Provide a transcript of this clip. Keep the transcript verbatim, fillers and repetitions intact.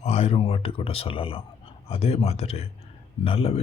ஆயிரம் வாட்டி கூட சொல்லலாம். அதே மாதிரி நல்ல.